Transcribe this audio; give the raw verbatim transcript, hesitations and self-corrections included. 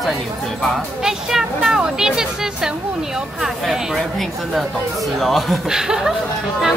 在你的嘴巴。哎，吓到我！第一次吃神户牛排。哎，BLACKPINK 真的懂吃哦。难。